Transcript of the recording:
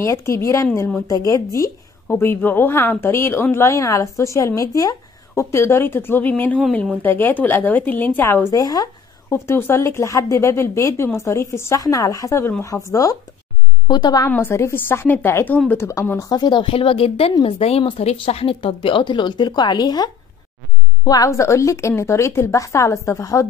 كبيرة من المنتجات دي وبيبيعوها عن طريق الاونلاين على ال social media، وبتقدري تطلبي منهم المنتجات والأدوات اللي انت عاوزاها، وبتوصلك لحد باب البيت بمصاريف الشحن على حسب المحافظات. وطبعا مصاريف الشحن بتاعتهم بتبقى منخفضة وحلوة جدا، مش زي مصاريف شحن التطبيقات اللي قلتلكوا عليها. وعاوزة اقولك ان طريقة البحث على الصفحات.